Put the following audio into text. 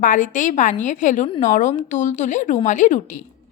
বাড়িতেই বানিয়ে ফেলুন নরম তুলতুলে রুমালি রুটি।